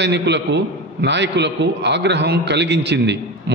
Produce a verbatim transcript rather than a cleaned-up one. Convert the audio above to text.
సైనికులకు, నాయకులకు ఆగ్రహం కలిగించింది.